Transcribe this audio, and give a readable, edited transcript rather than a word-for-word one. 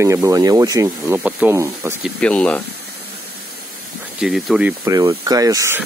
Было не очень, но потом постепенно к территории привыкаешь.